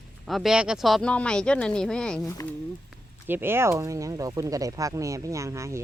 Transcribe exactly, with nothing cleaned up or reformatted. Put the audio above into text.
เอาแบกกระสอบหน่อไม้จนอันนี้เพิ่นให้ อืม เจ็บแอวแม่นหยังดอกเพิ่นก็ได้พักแหน่ไปย่างหาเห็ด